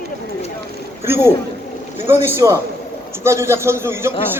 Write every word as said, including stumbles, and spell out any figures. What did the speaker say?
그리고 김건희 씨와 주가 조작 선수 이정필 씨.